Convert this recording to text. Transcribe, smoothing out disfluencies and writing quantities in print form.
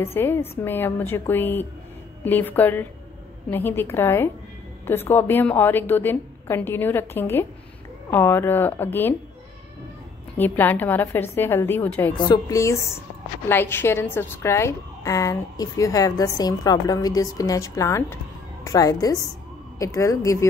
से इसमें अब मुझे कोई लीफ कर्ल नहीं दिख रहा है, तो इसको अभी हम और एक दो दिन कंटिन्यू रखेंगे और अगेन ये प्लांट हमारा फिर से हेल्दी हो जाएगा। So please like, share and subscribe, and if you have the same problem with the spinach plant, try this, it will give you.